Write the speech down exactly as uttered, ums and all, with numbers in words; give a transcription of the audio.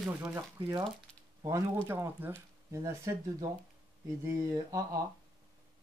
Donc j'en ai repris là pour un euro quarante-neuf. Il y en a sept dedans et des A A.